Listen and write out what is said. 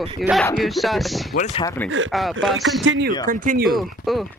You're sus. What is happening? Bus. Continue, continue. Ooh, ooh.